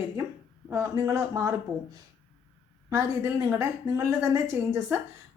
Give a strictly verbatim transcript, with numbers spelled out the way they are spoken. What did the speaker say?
നിങ്ങൾ മാറിപ്പോവും. ആ രീതിയിൽ നിങ്ങളുടെ നിങ്ങളിൽ തന്നെ ചേഞ്ചസ്.